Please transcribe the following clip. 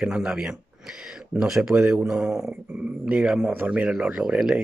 anda bien. No se puede uno, digamos, dormir en los laureles.